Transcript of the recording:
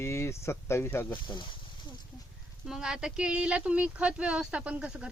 27 ऑगस्टला. ओके. मग आता केळीला तुम्ही खत व्यवस्थापन कसं करता?